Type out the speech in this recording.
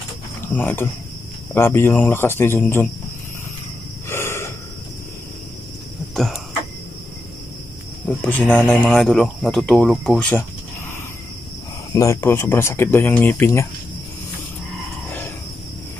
Mga idol, grabe yun ang lakas ni Junjun. At doon po si nanay mga idol, oh, natutulog po siya. Dahil po sobrang sakit daw yung ngipin niya.